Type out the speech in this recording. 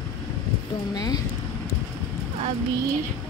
तो मैं अभी।